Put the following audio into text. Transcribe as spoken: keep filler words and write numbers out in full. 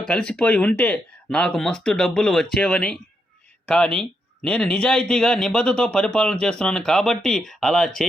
కలిసిపోయి ఉంటే నాకు మస్తు డబ్బులు వచ్చేవని, కానీ నేను నిజాయితీగా నిబద్ధతతో పరిపాలన చేస్తున్నాను కాబట్టి అలా చే.